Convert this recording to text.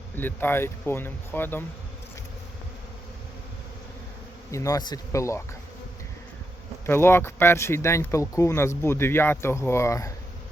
Літають повним ходом і носять пилок. Пилок, перший день пилку у нас був 9.